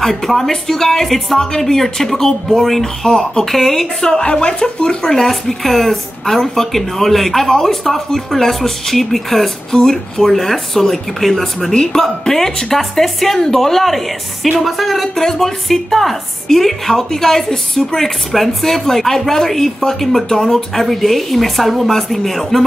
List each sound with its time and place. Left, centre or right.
0.0 s speech: centre
4.0 s speech: left; by 22.6 s centre